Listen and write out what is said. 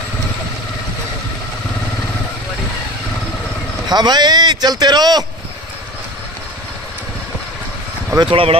हाँ भाई चलते रहो। अबे थोड़ा बड़ा।